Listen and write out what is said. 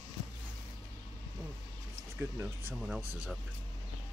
Well, it's good to know someone else is up.